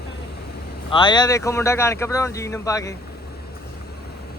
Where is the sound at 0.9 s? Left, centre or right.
Centre.